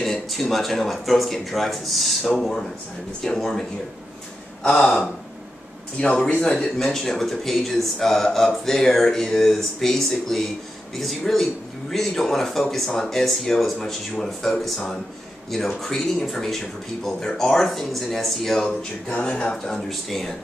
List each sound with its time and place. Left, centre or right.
0.0 s speech: centre
4.6 s speech: left; by 20.3 s centre